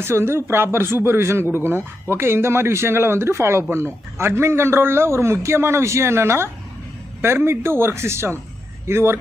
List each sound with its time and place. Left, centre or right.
0.0 s speech: right